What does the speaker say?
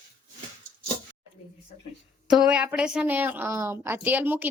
તો હવે આપણે છે ને આ તેલ મૂકી.